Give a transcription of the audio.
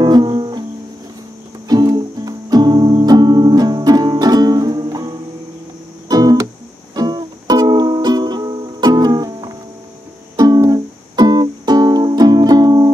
(no speech)